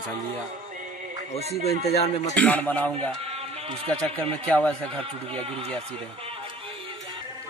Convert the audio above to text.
लिया और उसी को इंतजार में मकान बनाऊंगा, तो उसका चक्कर में क्या हुआ, इसका घर टूट गया, गिर गया सीधे।